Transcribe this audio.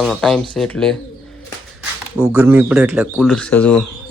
Time છે એટલે બહુ ગરમી પડે એટલે કુલર છે જો.